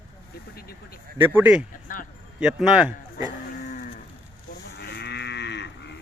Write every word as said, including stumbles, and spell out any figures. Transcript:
Deputy, deputy. Yatnal.